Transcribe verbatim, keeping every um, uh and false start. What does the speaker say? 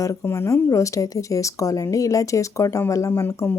వరకు మనం రోస్ట్ అయితే చేసుకోవాలండి. ఇలా చేసుకోవటం వల్ల మనకు.